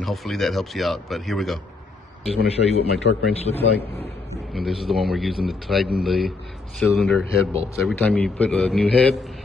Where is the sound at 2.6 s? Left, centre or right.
Left.